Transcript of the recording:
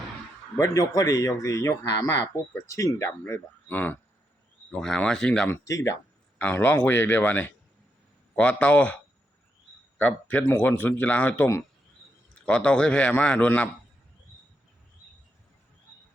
เบิดยกพอดียกสี่ยกหามาปุ๊บก็ชิ่งดำเลยบ่ ยกหามาชิงดำ ชิ่งดำ อ้าวลองคุยอีกเดียววะนี่กอเตากับเพชรมงคลศูนย์กีฬาห้วยต้มกอเตาเคยแพ้มาโดนนับ